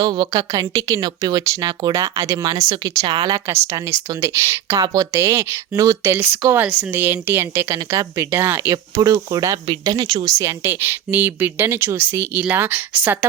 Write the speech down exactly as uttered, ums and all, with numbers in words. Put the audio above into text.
ఒక కంటికి నొప్పి వచ్చినా కూడా అది మనసుకి చాలా కష్టాన్ని ఇస్తుంది. కాకపోతే నువ్వు తెలుసుకోవాల్సింది ఏంటి అంటే కనుక, బిడ్డ ఎప్పుడూ కూడా బిడ్డను చూసి, అంటే నీ బిడ్డను చూసి ఇలా సత.